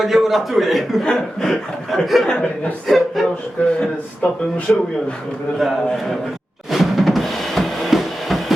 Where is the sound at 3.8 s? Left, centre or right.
Centre.